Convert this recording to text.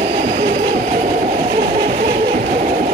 (no speech)